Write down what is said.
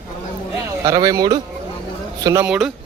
63 03.